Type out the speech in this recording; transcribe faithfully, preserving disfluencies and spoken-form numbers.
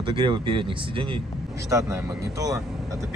Подогревы передних сидений, штатная магнитола, отопительный.